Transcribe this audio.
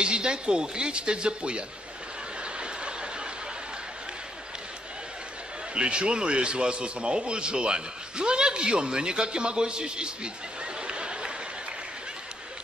Зидайков лечит за пояс. Лечу, но если у вас у самого будет желание. Желание огромное, никак не могу осуществить.